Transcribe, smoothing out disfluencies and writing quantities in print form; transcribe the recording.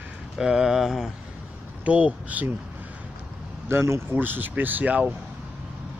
Tô sim dando um curso especial.